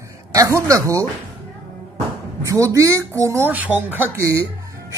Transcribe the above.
এখন দেখো, যদি কোনো সংখ্যাকে